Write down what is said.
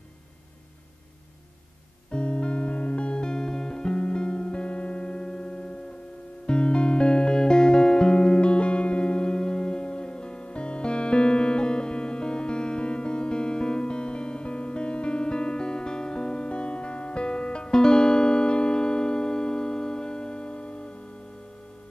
(no speech)